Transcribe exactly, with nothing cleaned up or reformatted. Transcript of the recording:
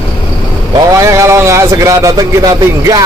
Pokoknya kalau nggak segera datang kita tinggal.